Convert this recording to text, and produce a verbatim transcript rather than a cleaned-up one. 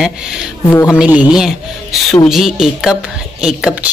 वो हमने ले लिए हैं। सूजी एक कप, एक कप।